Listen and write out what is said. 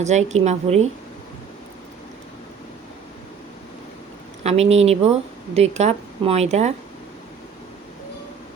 যায় কিমা পুরি। আমি নিয়ে নিব 2 কাপ ময়দা।